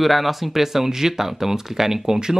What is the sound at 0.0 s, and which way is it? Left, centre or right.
Speech, centre.